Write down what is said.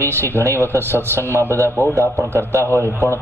ઘણી વખત સત્સંગમાં બધા બહુ ડાપણ કરતા હોય, પણ.